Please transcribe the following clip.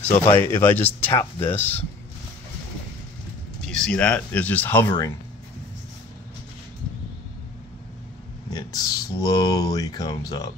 So if I just tap this, if you see that, it's just hovering. It slowly comes up.